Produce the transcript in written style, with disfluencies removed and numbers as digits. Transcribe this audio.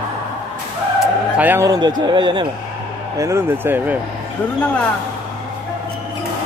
Sayang urung duwe cewek ya nih, Pak. Ini urung duwe cewek. Dulu nang lah.